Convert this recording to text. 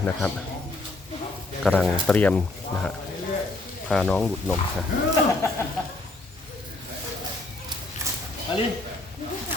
นะครับ กำลังเตรียมนะฮะ พาน้องดูดนมนะ มาลิ